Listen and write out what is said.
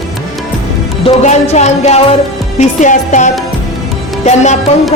दोघांच्या अंगावर पिसे असतात, त्यांना पंख.